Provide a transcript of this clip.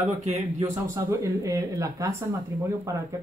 Que Dios ha usado la casa, el matrimonio, para